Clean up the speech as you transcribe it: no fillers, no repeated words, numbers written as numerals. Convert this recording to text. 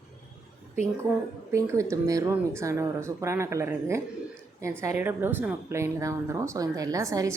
பிங்க்கும் pink with maroon mix ஆன ஒரு சூப்பரான கலர் இது. தென் சாரியோட ப்ளவுஸ் நமக்கு ப்ளைனில் தான் வந்துடும். ஸோ இந்த எல்லா சாரீஸ்.